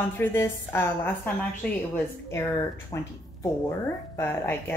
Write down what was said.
Gone through this last time, actually, it was error 24, but I guess.